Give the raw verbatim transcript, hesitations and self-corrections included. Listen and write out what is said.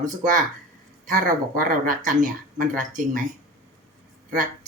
รู้สึกว่า ถ้าเราบอกว่าเรารักกันเนี่ย มันรักจริงไหม รัก